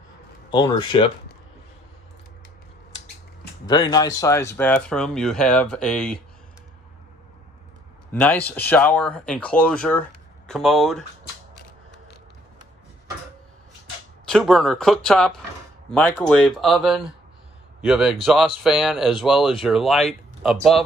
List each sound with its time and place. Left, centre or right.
0.5 s speech: centre
3.6 s speech: centre
8.1 s speech: centre
14.2 s speech: centre